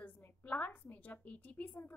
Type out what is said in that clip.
में, प्लांट्स में जब एटीपी।